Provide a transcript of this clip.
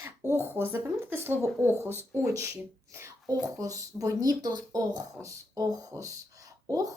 Ojos, запам'ятайте слово ojos, очі. Ojos, bonitos ojos, ojos.